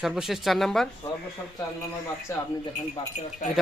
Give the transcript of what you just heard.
সর্বশেষ 4 নাম্বার। সর্বশেষ 4 নম্বর বাচ্চা আপনি দেখেন বাচ্চা। এটা।